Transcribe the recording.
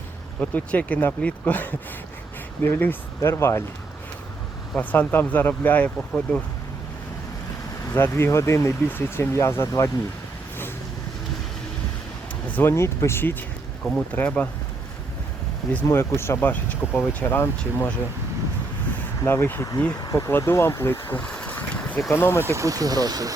Отут чеки на плитку, дивлюсь, нормальні. Пацан там заробляє, походу, за 2 години більше, ніж я за 2 дні. Дзвоніть, пишіть, кому треба. Візьму якусь шабашечку по вечорам чи, може, на вихідні, покладу вам плитку. Зекономите кучу грошей.